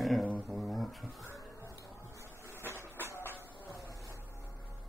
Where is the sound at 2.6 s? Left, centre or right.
Left.